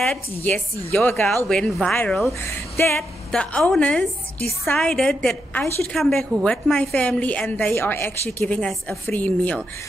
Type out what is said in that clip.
Yes, your girl went viral that the owners decided that I should come back with my family and they are actually giving us a free meal.